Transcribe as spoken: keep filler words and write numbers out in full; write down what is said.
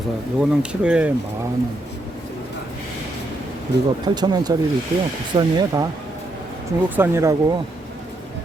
요거는 키로에 만 원. 그리고 팔천 원짜리도 있고요. 국산이에요, 다. 중국산이라고.